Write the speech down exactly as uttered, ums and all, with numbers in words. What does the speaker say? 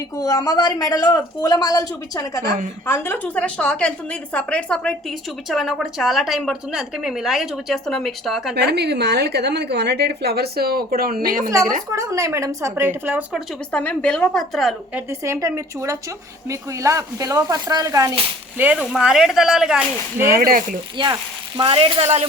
మీకు అమ్మవారి మెడలో పూలమాలలు చూపించాను కదా, అందులో చూసారా స్టాక్ ఎంత ఉంది. ఇది సపరేట్ సపరేట్ తీసి చూపించాలన్నా కూడా చాలా టైం పడుతుంది. అందుకే మేము ఇలాగే చూపించేస్తున్నాం మీకు స్టాక్ అంతా. మేడం, ఇవి మాలలు కదా, మనకి one not eight flowers కూడా ఉన్నాయి మన దగ్గర? ఫ్లవర్స్ కూడా ఉన్నాయి madam, separate flowers కూడా చూపిస్తాం మేము. బిల్వ పత్రాలు at the same time మీరు చూడొచ్చు. మీకు ఇలా బిల్వ పత్రాలు కానీ, లేదు మారేడు దళాలు కానీ, లేదు మామిడాకులు. యా, మారేడు దళాలు.